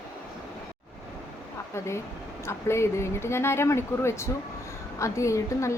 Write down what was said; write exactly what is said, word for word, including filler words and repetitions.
അപ്പോൾ അതേ അപ്ലൈ ചെയ്ത് കഴിഞ്ഞിട്ട് ഞാൻ അരമണിക്കൂർ വെച്ചു. അത് കഴിഞ്ഞിട്ട് നല്ല.